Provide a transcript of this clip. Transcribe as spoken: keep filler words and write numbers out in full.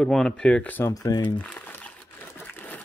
Would wanna pick something.